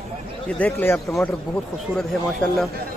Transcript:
ये देख ले आप, टमाटर बहुत खूबसूरत है माशाल्लाह।